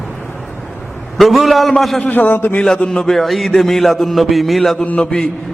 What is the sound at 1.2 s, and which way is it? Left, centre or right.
Speech, centre.